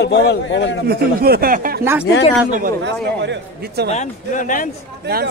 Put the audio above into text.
Bubble bubble नाच्नु के नाच्नु पर्यो बिचमा। डान्स।